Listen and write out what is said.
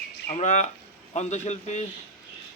আমরা অন্ধশিল্পী।